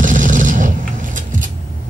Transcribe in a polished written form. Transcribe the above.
(no speech)